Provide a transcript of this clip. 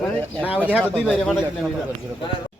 না, ওই যে হ্যাঁ, দুই বাইরে পাঠাইছিলাম।